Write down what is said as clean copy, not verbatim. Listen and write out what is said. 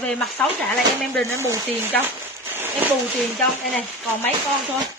Về mặt xấu trả lại em đừng, em bù tiền cho. Em bù tiền cho. Đây này, còn mấy con thôi.